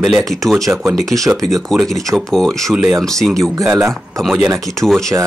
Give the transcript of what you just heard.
Mbele ya kituo cha kuandikisha wapiga kura kilichopo shule ya msingi Ugala pamoja na kituo cha